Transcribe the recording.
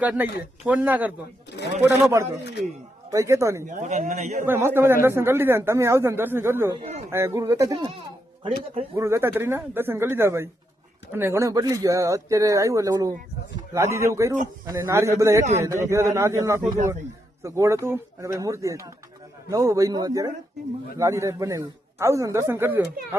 કાઢ નાખીએ, ફોન ના કરતો, ફોટા ન પાડતો, પછી કેતો નહીં. ભાઈ, મસ્ત મજા દર્શન કરી લીધા ને તમે આવજો ને દર્શન કરજો. અહીંયા ગુરુ દત્તાત્રેય ને, ગુરુ દત્તાત્રેયના દર્શન કરી લીધા ભાઈ. અને ઘણું બદલી ગયો અત્યારે આવ્યું એટલે ઓલું લાદી જેવું કર્યું અને નારિયેળ બધા હેઠે. પેલા તો નારિયેળ નાખું હતું તો ગોળ હતું અને ભાઈ મૂર્તિ હતી. નવું બન્યું અત્યારે, લાદી ટાઈપ બનાવ્યું. આવજો ને દર્શન કરજો.